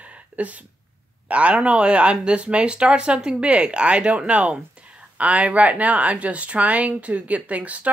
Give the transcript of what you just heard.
This, I don't know. This may start something big. I don't know. Right now, I'm just trying to get things started.